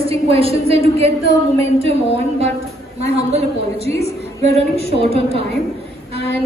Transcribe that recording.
Questions and to get the momentum on, but my humble apologies. We're running short on time. And